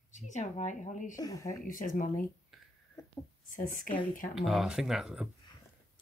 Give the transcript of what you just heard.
She's all right, Holly. She won't hurt you, says Mummy. Says scary cat mum. Oh, I think that.